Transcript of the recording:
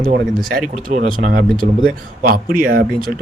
வந்து உனக்கு இந்த சாரி கொடுத்துட்டு வர சொன்னாங்க அப்படின்னு சொல்லும்போது, ஓ அப்படியா அப்படின்னு சொல்லிட்டு.